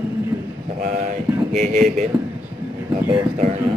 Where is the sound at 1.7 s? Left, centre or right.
Right.